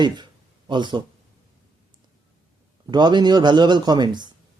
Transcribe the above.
Also. Drop in your valuable comments.